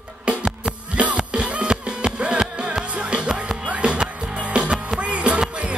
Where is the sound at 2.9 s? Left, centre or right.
Right.